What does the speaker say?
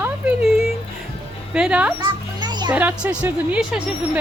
Aferin. Berat. Berat şaşırdı. Niye şaşırdın?